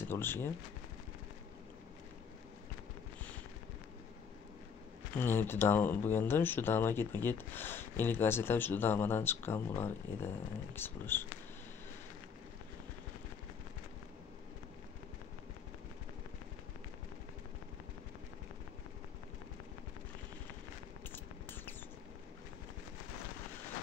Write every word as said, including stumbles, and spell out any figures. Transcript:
Bo'lishiga. Ya'ni bitta dama bo'lganda uchta dama ketma-ket ellik kasseta uchta damadan chiqqan bo'lar edi. X bo'lish.